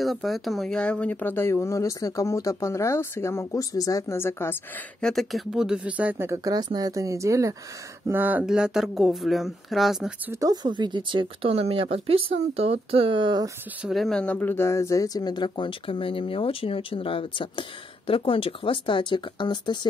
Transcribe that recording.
Поэтому я его не продаю. Но если кому-то понравился, я могу связать на заказ. Я таких буду вязать как раз на этой неделе для торговли. Разных цветов увидите. Кто на меня подписан, тот все время наблюдает за этими дракончиками. Они мне очень-очень нравятся. Дракончик хвостатик. Анастасия.